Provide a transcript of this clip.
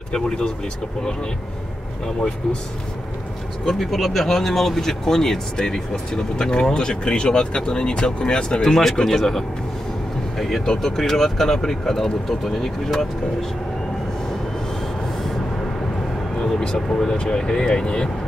Boli dosť blízko pomerne, na môj vkus. Skôr by podľa mňa hlavne malo byť, že koniec tej rýchlosti, lebo to, že križovatka, to není celkom jasné. Tu máš koniec, aha. Hej, je toto križovatka napríklad, alebo toto není križovatka, vieš? Dalo by sa povedať, že aj hej, aj nie.